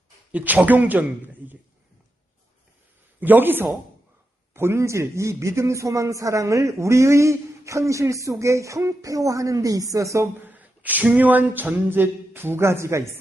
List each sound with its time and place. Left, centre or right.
0.3 s a man's voice: right
3.2 s a man's voice: right
4.6 s a man's voice: right
10.4 s a sound: right